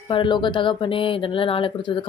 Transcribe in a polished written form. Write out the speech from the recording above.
பரலோக தகப்பனே, இந்த நல்ல நாளை கொடுத்ததுக்கு.